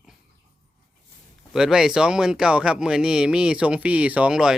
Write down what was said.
เปิดไว้29,000ครับมื้อนี้มีส่งฟรี200